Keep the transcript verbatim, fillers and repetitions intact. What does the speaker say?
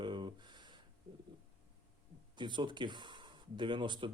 Відсотків дев'яносто.